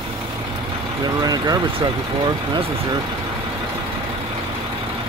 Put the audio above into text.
Never ran a garbage truck before, that's for sure.